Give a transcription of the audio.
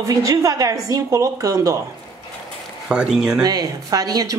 Vou vir devagarzinho colocando, ó. Farinha, né? É, farinha de